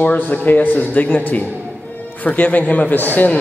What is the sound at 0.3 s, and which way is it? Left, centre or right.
A man's voice, left.